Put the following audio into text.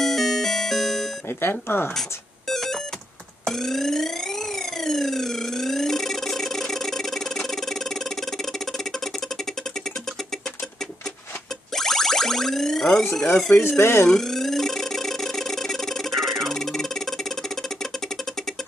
Make that not. Oh, so got a free spin. Here we go.